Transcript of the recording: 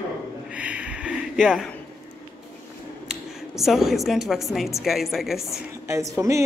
Yeah. So he's going to vaccinate guys, I guess. As for me,